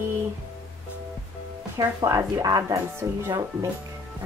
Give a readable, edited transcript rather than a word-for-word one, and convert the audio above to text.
Be careful as you add them so you don't make